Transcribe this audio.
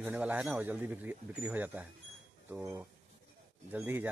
होने वाला है ना, वो जल्दी बिक्री हो जाता है, तो जल्दी ही।